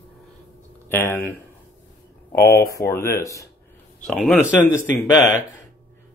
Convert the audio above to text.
And all for this. So I'm going to send this thing back.